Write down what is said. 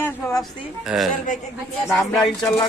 আসবো ভাবছি। হ্যাঁ। আমরা ইনশাল্লাহ।